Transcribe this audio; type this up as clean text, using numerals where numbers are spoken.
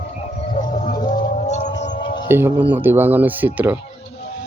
এই হলো নদী ভাঙনের চিত্র।